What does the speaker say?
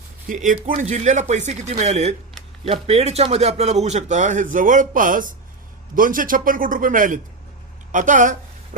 की एकूण जिल्ह्याला पैसे किती मिळालेत. या पेडच्या मध्ये आपल्याला बघू शकता, हे जवळपास 256 कोटी रुपये मिळालेत. आता.